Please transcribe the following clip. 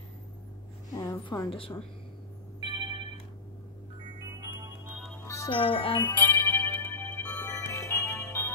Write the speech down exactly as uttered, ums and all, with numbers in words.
I'll find this one. So um.